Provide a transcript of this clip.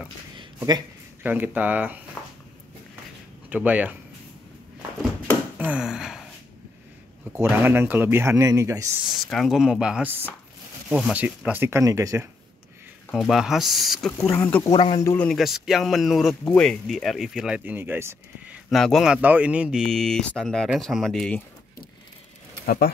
Oke, sekarang kita coba ya. Kekurangan dan kelebihannya ini guys. Sekarang gue mau bahas, wah masih plastikan nih guys ya. Mau bahas kekurangan-kekurangan dulu nih guys, yang menurut gue di REV Lite ini guys. Nah, gue nggak tahu ini di standarin sama di apa.